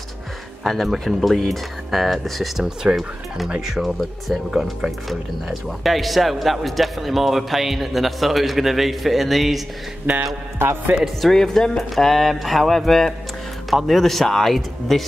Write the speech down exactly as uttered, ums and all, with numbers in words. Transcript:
And then we can bleed uh, the system through and make sure that uh, we've got enough brake fluid in there as well. Okay, so that was definitely more of a pain than I thought it was gonna be fitting these. Now, I've fitted three of them. Um, however, on the other side, this